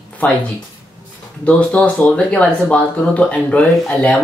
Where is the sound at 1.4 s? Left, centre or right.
Centre.